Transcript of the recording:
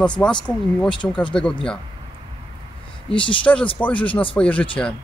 Nas łaską i miłością każdego dnia. Jeśli szczerze spojrzysz na swoje życie,